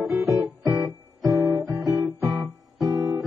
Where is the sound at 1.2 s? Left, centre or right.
Right.